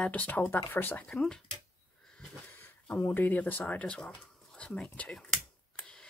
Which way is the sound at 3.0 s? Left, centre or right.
Left.